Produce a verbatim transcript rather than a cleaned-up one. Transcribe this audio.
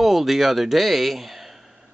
The other day.